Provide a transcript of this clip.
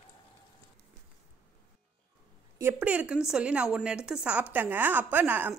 எப்படி இருக்குன்னு சொல்லி நான் ஒன்று எடுத்து சாப்பிட்டேங்க. அப்போ நான்